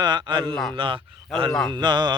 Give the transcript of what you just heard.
আল্লাহ, আল্লাহ।